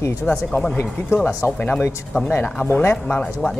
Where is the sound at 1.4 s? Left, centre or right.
Left.